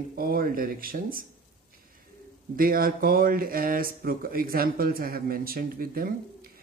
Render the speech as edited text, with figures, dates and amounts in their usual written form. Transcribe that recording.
All directions. They are called as examples I have mentioned with them.